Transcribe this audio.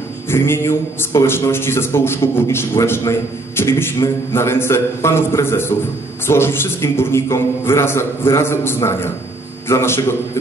W imieniu społeczności Zespołu Szkół Górniczych w Łęcznej chcielibyśmy na ręce panów prezesów złożyć wszystkim górnikom wyrazy uznania dla naszego